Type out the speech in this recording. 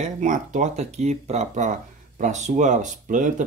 É uma torta aqui para suas plantas.